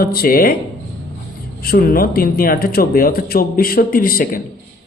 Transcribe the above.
হচ্ছে 0 3 3 8 24, অর্থাৎ 2430 সেকেন্ড।